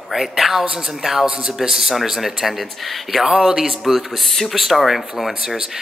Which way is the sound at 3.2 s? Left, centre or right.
Centre.